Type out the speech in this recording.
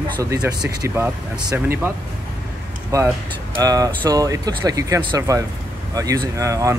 So these are 60 baht and 70 baht. But so it looks like you can survive using on.